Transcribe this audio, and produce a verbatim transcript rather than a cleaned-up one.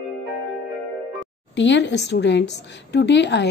Dear students, today I